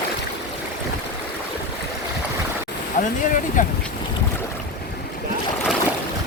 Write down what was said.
അത് നീ വേണ്ടിയിട്ടാണ്.